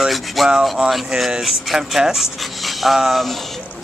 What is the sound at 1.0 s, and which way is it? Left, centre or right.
Speech, centre.